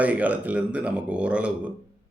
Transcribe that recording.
காலத்திலிருந்து நமக்கு ஓரளவு.